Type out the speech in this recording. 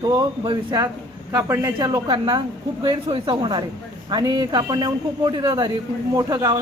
तो भविष्यात कापडण्याच्या लोकांना खूप गैरसोयीचा होणार आहे आणि कापडण्याहून खूप मोठी रहदारी, खूप मोठं गाव.